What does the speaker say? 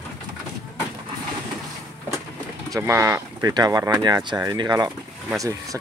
Cuma beda warnanya aja. Ini kalau masih